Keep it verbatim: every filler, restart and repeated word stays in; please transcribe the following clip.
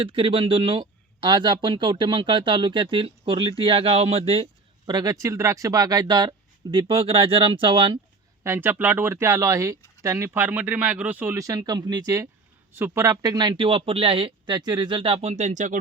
शेतकरी बंधूंनो, आज आपण कवठेमहांकाळ तालुक्यातील कोरलिटी या गावामध्ये प्रगतशील द्राक्ष बागायतदार दीपक राजाराम चव्हाण यांच्या प्लॉटवरती आलो आहे. त्यांनी फार्मड्रीम ॲग्रो सोल्युशन कंपनीचे super Uptake ninety वापरले आहे. त्याचे रिझल्ट आपण त्यांच्याकडून.